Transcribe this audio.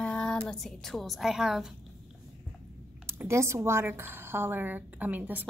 And let's see, tools. I have this watercolor, I mean this